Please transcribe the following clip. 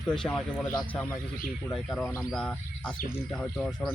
করে সে আমাকে বলে, আচ্ছা আমরা কিছু টিউব উড়াই, কারণ আমরা আজকের দিনটা হয়তো স্মরণ।